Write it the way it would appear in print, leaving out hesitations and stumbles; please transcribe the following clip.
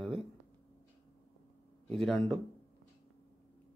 ഇത് രണ്ടും.